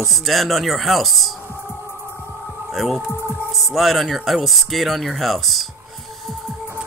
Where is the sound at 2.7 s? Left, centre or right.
Centre.